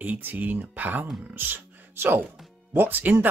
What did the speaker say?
£18. So, what's in the